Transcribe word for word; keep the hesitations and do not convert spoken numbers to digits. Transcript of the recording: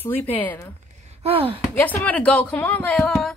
Sleep in. We have somewhere to go. Come on, Layla.